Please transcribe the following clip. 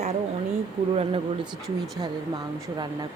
আরও অনেকগুলো রান্না করেছি, চুই ঝালের মাংস রান্না।